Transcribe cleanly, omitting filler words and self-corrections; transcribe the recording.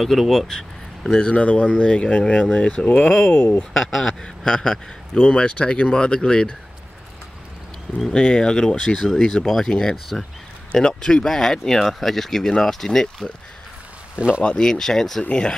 I've got to watch. And there's another one there going around there. So, whoa! You're almost taken by the glid. Yeah, I've got to watch these. These are biting ants. So they're not too bad, you know, they just give you a nasty nip, but they're not like the inch ants that, you know,